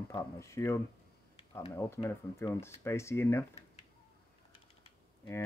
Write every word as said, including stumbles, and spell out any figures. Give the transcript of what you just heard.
Pop my shield, pop my ultimate if I'm feeling spicy enough. And